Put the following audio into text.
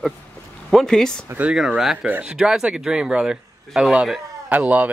One piece. I thought you were going to wrap it. She drives like a dream, brother. I love it. I love it.